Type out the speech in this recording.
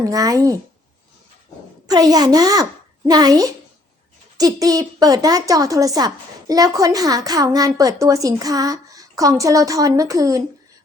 ไง พระยานาค ไหน จิตตีเปิดหน้าจอโทรศัพท์ แล้วค้นหาข่าวงานเปิดตัวสินค้าของชโลธรเมื่อคืน